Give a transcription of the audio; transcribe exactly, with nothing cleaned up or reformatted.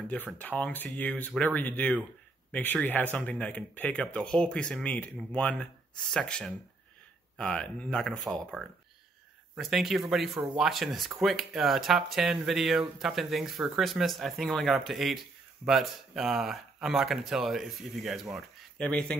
Different tongs to use, whatever you do, make sure you have something that can pick up the whole piece of meat in one section, uh, not gonna fall apart. I wanna thank you everybody for watching this quick, uh, top ten video, top ten things for Christmas. I think I only got up to eight, but, uh, I'm not gonna tell if, if you guys won't. Do you have anything?